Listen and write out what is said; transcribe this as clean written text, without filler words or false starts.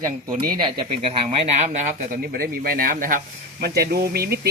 อย่างตัวนี้เนี่ยจะเป็นกระถางไม้น้ำนะครับ แต่ตอนนี้ไม่ได้มีไม้น้ำนะครับ มันจะดูมีมิติ